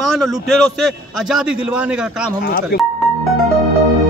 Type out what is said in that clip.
और लुटेरों से आज़ादी दिलवाने का काम हम लोग करेंगे।